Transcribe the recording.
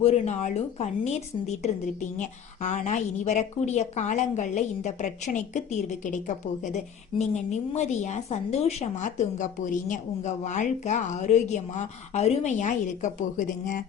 ஒவ்வொரு நாளும் கண்ணீர் சிந்திட்டு இருந்திருப்பீங்க. ஆனால் இனி வரக்கூடிய காலங்களில் இந்த பிரச்சனைக்கு தீர்வு கிடைக்க போகுது. நீங்கள் நிம்மதியாக சந்தோஷமாக தூங்க போறீங்க. உங்கள் வாழ்க்கை ஆரோக்கியமாக அருமையாக இருக்க போகுதுங்க.